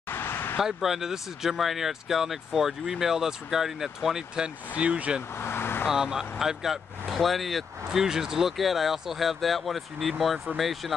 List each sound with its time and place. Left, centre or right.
0.1 s a sound: left
0.6 s speech: centre
4.7 s speech: right
5.4 s vehicle: left
5.9 s speech: centre